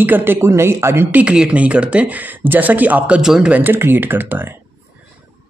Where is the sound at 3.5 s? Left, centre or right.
Right.